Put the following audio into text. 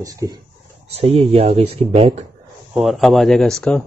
इसकी, सही है। ये आ गई इसकी बैक और अब आ जाएगा इसका।